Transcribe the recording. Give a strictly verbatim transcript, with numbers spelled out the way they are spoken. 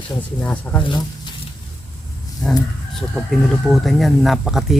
Siyang sinasakal, no? Yan. So pag pinuluputan yan, napakatibay.